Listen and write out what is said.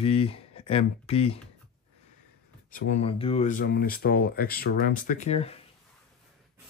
VMP. So what I'm gonna do is I'm gonna install extra RAM stick here.